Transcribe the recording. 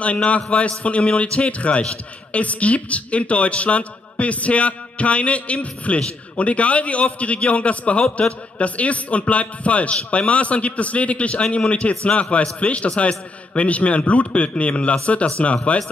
Ein Nachweis von Immunität reicht. Es gibt in Deutschland bisher keine Impfpflicht. Und egal wie oft die Regierung das behauptet, das ist und bleibt falsch. Bei Masern gibt es lediglich eine Immunitätsnachweispflicht. Das heißt, wenn ich mir ein Blutbild nehmen lasse, das nachweist,